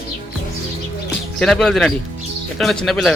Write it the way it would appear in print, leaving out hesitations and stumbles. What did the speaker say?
చిన్నపిల్లలు తినండి. ఎక్కడ చిన్నపిల్ల?